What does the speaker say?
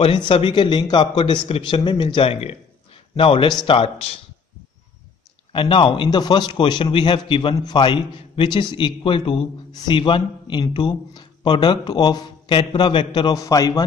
और इन सभी के link आपको description में मिल जाएंगे। Now let's start. And now in the first question we have given phi which is equal to C1 into product of ket bra vector of phi1.